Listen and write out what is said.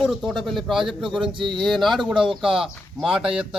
Thotapalli project గురించి ఏనాడు కూడా ఒక మాట ఎత్త.